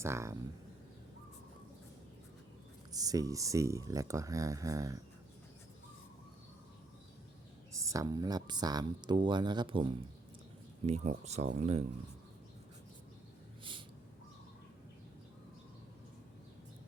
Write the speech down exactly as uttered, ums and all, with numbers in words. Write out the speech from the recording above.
สาม สี่สี่ และก็ห้าห้า สำหรับสามตัวนะครับผม มีหกสองหนึ่ง